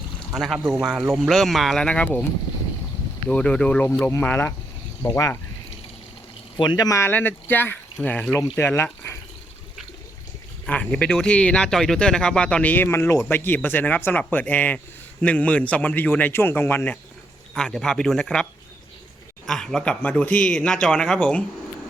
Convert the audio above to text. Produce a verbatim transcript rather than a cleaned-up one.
เอานะครับดูมาลมเริ่มมาแล้วนะครับผม ดูดูดูลมลมมาแล้ว บอกว่า ฝนจะมาแล้วนะจ๊ะเนี่ยลมเตือนละ อ่ะนี่ไปดูที่หน้าจออินเวอร์เตอร์นะครับ ว่าตอนนี้มันโหลดไปกี่เปอร์เซ็นต์นะครับสำหรับเปิดแอร์หนึ่งหมื่นสองพัน BTU ในช่วงกลางวันเนี่ย อ่ะเดี๋ยวพาไปดูนะครับ อ่ะเรากลับมาดูที่หน้าจอนะครับผม